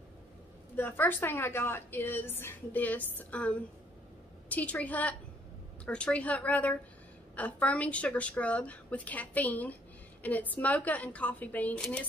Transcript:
The first thing I got is this Tea Tree Hut, or Tree Hut rather, a firming sugar scrub with caffeine, and it's mocha and coffee bean, and it